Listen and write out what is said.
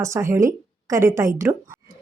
ಹೇಳಿ ಕರಿತಾ ಇದ್ರು.